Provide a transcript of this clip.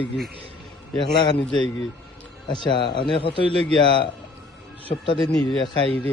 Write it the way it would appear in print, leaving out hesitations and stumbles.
কি একলা খানি যাই কি। আচ্ছা, অনেক কত হইলে গিয়া সপ্তাহে নিয়ে খাই রে।